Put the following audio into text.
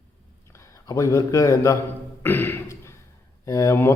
അപ്പോൾ ഇവർക്ക് എന്താ?